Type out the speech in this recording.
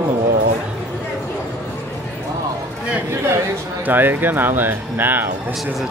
On the wall. Diagon Alley. Now, this is a